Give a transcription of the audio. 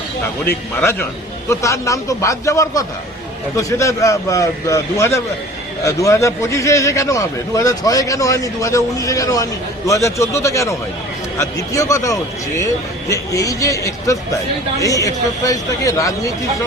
নাগরিক মারা যান, তো তার নাম তো বাদ যাওয়ার কথা। তো সেটা 2025-এ এসে কেন হবে? 2006-এ কেন হয়নি? 2019-এ কেন হয়নি? 2014-তে কেন হয়নি? আর দ্বিতীয় কথা হচ্ছে যে এই যে এক্সারসাইজ, এই এক্সারসাইজটাকে রাজনীতির সঙ্গে।